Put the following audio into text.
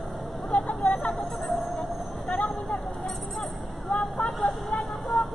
Udah kan juara satu tuh. Sekarang winner, pemilihan winner. 24, 29 masuk.